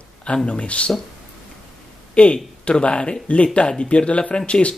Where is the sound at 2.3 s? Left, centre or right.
Left.